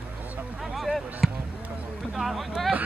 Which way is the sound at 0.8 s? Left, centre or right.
Centre.